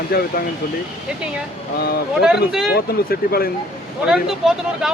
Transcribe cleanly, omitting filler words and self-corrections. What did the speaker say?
கஞ்சா வித்தாங்கன்னு சொல்லி போத்தனூர் செட்டிப்பாளையம் தொடர்ந்து போத்தனூர்.